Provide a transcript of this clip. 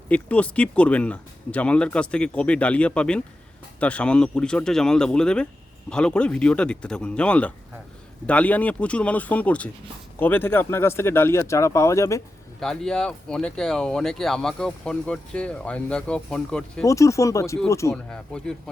একটুও স্কিপ করবেন না। জামালদার কাছ থেকে কবে ডালিয়া পাবেন তার সামান্য পরিচর্যা জামালদা বলে দেবে। ভালো করে ভিডিওটা দেখতে থাকুন। জামালদা, হ্যাঁ। ডালিয়া নিয়ে প্রচুর মানুষ ফোন করছে, কবে থেকে আপনার কাছ থেকে ডালিয়ার চারা পাওয়া যাবে? ডালিয়া অনেকে অনেকে আমাকেও ফোন করছে, অয়নদাকেও ফোন করছে। প্রচুর ফোন পাচ্ছি, প্রচুর। হ্যাঁ, প্রচুর ফোন।